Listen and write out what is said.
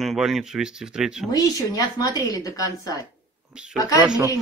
Больницу везти в третью. Мы еще не осмотрели до конца. Все, пока хорошо.